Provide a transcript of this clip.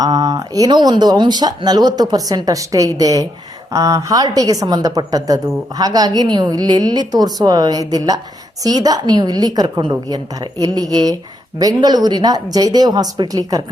ಏನೋ ಒಂದು ಅಂಶ 40% ಅಷ್ಟೇ ಇದೆ, ಹಾರ್ಟಿಗೆ ಸಂಬಂಧಪಟ್ಟದ್ದು. ಹಾಗಾಗಿ ನೀವು ಇಲ್ಲಿ ಎಲ್ಲಿ ತೋರಿಸುವ ಇದಿಲ್ಲ, ಸೀದಾ ನೀವು ಇಲ್ಲಿ ಕರ್ಕೊಂಡೋಗಿ ಅಂತಾರೆ. ಎಲ್ಲಿಗೆ? ಬೆಂಗಳೂರಿನ ಜಯದೇವ್ ಹಾಸ್ಪಿಟ್ಲಿಗೆ ಕರ್ಕೊಂಡು.